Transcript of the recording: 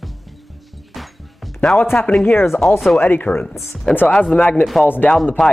Now what's happening here is also eddy currents. And so as the magnet falls down the pipe,